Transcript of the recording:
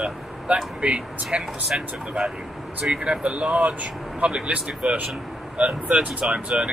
That can be 10% of the value. So you could have the large public listed version at 30 times earnings.